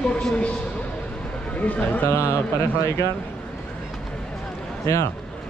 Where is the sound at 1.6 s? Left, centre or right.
Left.